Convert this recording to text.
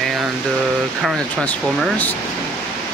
And current transformers.